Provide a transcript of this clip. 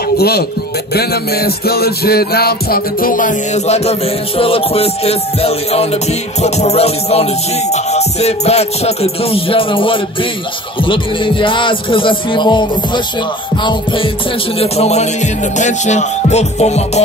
Look, been a man, still legit. Now I'm talking through my hands like a ventriloquist. It's Nelly on the beat, put Pirelli's on the Jeep. Sit back, chuck a deuce, yelling what it be. Looking in your eyes, cause I see my own reflection. I don't pay attention if no money in the mention. Book for my bar.